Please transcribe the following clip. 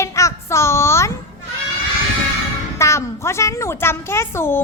นอักษร ต่ำเพราะฉะนั้นหนูจำแค่สูง